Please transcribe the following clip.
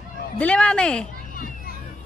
ഇതിലേ വാന്നേ.